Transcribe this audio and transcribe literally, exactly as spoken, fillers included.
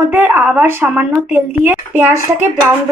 মধ্যে আবার সামান্য তেল দিয়ে পেঁয়াজটাকে ব্রাউন।